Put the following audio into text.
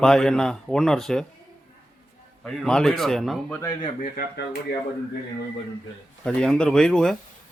ભાઈ એના ઓનર છે, માલિક છે એના. રૂમ બતાવી દે, બે કાપ ચાલુ કરી, આ બાજુ થેલી, ઓલી બાજુ થેલી. હજી અંદર ભર્યું છે.